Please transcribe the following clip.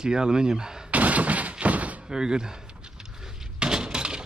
Aluminium. Very good.